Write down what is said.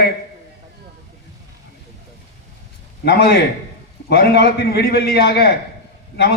நமது வருங்காலத்தின் விடிவெள்ளியாக நமது.